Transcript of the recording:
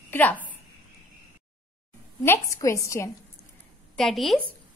Graph. Next question, that is,